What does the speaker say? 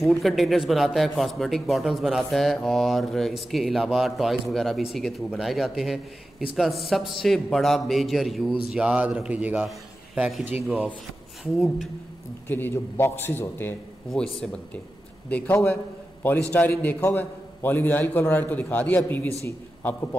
Food containers बनाता है, cosmetic bottles बनाता है और इसके अलावा टॉयज़ वगैरह भी इसी के थ्रू बनाए जाते हैं। इसका सबसे बड़ा मेजर यूज़ याद रख लीजिएगा, packaging of food के लिए जो बॉक्सेस होते हैं वो इससे बनते हैं। देखा हुआ है पॉलीस्टायरीन, देखा हुआ है पॉलीविनाइल क्लोराइड तो दिखा दिया, पीवीसी आपको।